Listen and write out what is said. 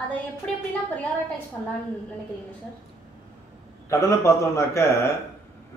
அதை எப்படி எப்படிலாம் ப்ரியாரிட்டைஸ் பண்ணலாம்னு நினைக்கிறீங்க சார்? கடனை பார்த்தோம்னாக்க.